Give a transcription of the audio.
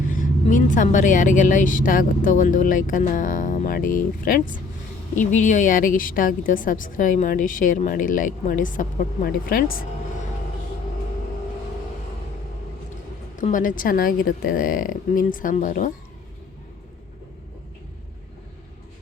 ಮೀನು ಸಾಂಬಾರು ಯಾರಿಗೆಲ್ಲ ಇಷ್ಟ ಆಗುತ್ತೋ ಒಂದು ಲೈಕನ್ನು ಮಾಡಿ ಫ್ರೆಂಡ್ಸ್. ಈ ವಿಡಿಯೋ ಯಾರಿಗೆ ಇಷ್ಟ ಆಗಿದೋ ಸಬ್ಸ್ಕ್ರೈಬ್ ಮಾಡಿ, ಶೇರ್ ಮಾಡಿ, ಲೈಕ್ ಮಾಡಿ, ಸಪೋರ್ಟ್ ಮಾಡಿ ಫ್ರೆಂಡ್ಸ್. ತುಂಬಾ ಚೆನ್ನಾಗಿರುತ್ತೆ ಮೀನು ಸಾಂಬಾರು.